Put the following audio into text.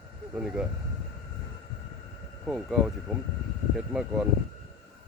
ตัวนี้ก็ โครงเก่าที่ผมเฮ็ดมาก่อน